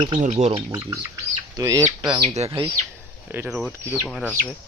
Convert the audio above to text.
রকমের গরম মুরগি। তো এই একটা আমি দেখাই, এটার ওয়েট কীরকমের আছে।